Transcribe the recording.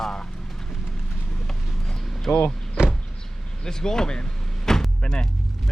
Go. Let's go, man. ไปไหน?